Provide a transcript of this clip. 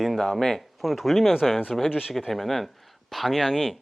디딘 다음에 손을 돌리면서 연습을 해주시게 되면은 방향이